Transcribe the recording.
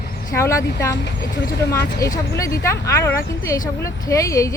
শ্যাওলা দিতাম, এই ছোটো ছোটো মাছ এইসবগুলোই দিতাম। আর ওরা কিন্তু এইসবগুলো খেয়েই এই যে।